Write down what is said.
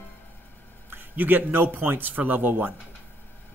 You get no points for level 1.